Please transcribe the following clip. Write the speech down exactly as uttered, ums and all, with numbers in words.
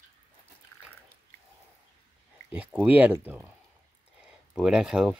Descubierto por Granja Don.